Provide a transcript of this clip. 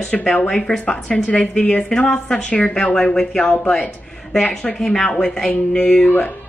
To Bellway for sponsoring today's video. It's been a while since I've shared Bellway with y'all, but they actually came out with a new